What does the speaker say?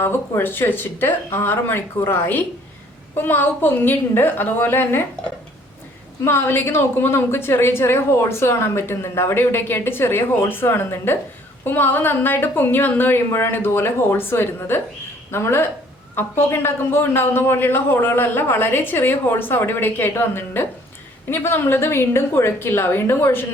മാവ് കുഴച്ച് വെച്ചിട്ട് 6 മണിക്കൂറായി. ഇപ്പോൾ മാവ് പൊങ്ങിയിട്ടുണ്ട്. അതുപോലെ തന്നെ മാവിലേക്ക് നോക്കുമ്പോൾ നമുക്ക് ചെറിയ ചെറിയ ഹോൾസ് കാണാൻ പറ്റുന്നുണ്ട്. അവിടെ ഇവിടെയൊക്കെ ആയിട്ട് ചെറിയ ഹോൾസ് കാണുന്നുണ്ട്. അപ്പോൾ മാവ് നന്നായിട്ട് പൊങ്ങി വന്നു കഴിയുമ്പോഴാണ് ഇതുപോലെ ഹോൾസ് വരുന്നത്. നമ്മൾ അപ്പമൊക്കെ ഉണ്ടാക്കുമ്പോൾ ഉണ്ടാകുന്ന പോലെയുള്ള ഹോളുകളല്ല, വളരെ ചെറിയ ഹോൾസ് അവിടെ ഇവിടെയൊക്കെ ആയിട്ട് വന്നിട്ടുണ്ട്. ഇനിയിപ്പോൾ നമ്മളിത് വീണ്ടും കുഴക്കില്ല. വീണ്ടും കുഴച്ചിട്ടുണ്ടെങ്കിൽ